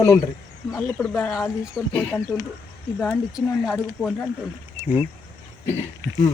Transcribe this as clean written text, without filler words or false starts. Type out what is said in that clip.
ఉంటారు. మళ్ళీ ఇప్పుడు తీసుకొని పోతే అంటుండ్రు, ఈ బ్యాండ్ ఇచ్చిన వాడిని అడుగు పోండ్రు అంటుండ్రు.